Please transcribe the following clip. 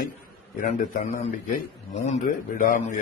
2 தன்னம்பிக்கை, 3 விடாமுயற்சி.